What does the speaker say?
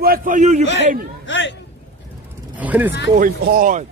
Work for you, you pay me. Hey. What is going on?